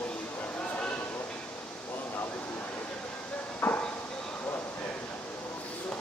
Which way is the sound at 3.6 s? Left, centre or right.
Left.